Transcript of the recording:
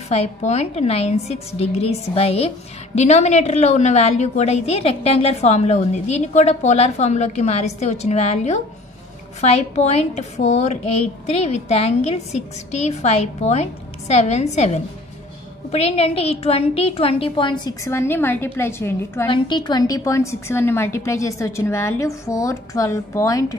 5.96 degrees by డినామినేటర్లో ఉన్న value కూడా ఇది రెక్టాంగులర్ ఫామ్లో ఉంది. దీన్ని కూడా పోలార్ ఫామ్లోకి మారిస్తే వచ్చిన value 5.483 with angle 65.77. ఇప్పుడు ఏంటంటే ఈ 20 20.61ని మల్టిప్లై చేయండి. 20 20.61ని మల్టిప్లై చేస్తే వచ్చిన వాల్యూ 412.